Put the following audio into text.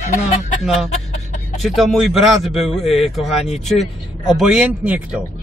No, no. Czy to mój brat był, kochani, czy obojętnie kto.